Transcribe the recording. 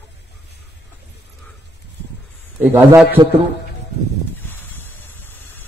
एक अजात शत्रू.